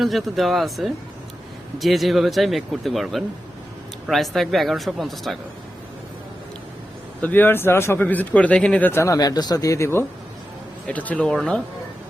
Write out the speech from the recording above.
যেহেতু দেওয়া আছে, যে যেভাবে চাই মেক করতে পারবেন। প্রাইস থাকবে 1150 টাকা। তো ভিউয়ার্স, যারা শপে ভিজিট করে দেখে নিতে চান, আমি অ্যাড্রেসটা দিয়ে দিব। এটা ছিল ওড়না।